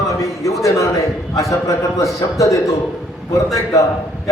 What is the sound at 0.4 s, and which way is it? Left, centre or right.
A man's voice, left.